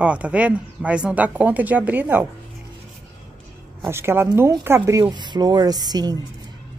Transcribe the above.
Ó, tá vendo? Mas não dá conta de abrir, não. Acho que ela nunca abriu flor assim.